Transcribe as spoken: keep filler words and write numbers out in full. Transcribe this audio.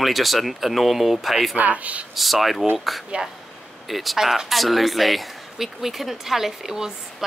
Just a, a normal pavement Ash. Sidewalk. Yeah. It's And, absolutely. And also, we, we couldn't tell if it was like.